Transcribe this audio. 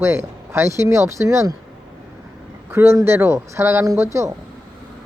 거예요. 관심이 없으면 그런 대로 살아가는 거죠.